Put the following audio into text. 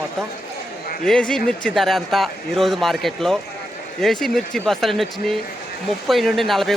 మొత్తం ఏసీ మిర్చి ధర ఎంత ఈరోజు మార్కెట్లో? ఏసీ మిర్చి బస్తాలు ఎన్ని వచ్చినాయి? 30 నుండి 40.